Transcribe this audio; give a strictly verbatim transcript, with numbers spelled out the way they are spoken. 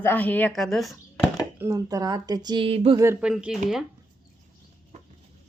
आहे एकादस. नंतर आत्याची भगर पण केली आहे.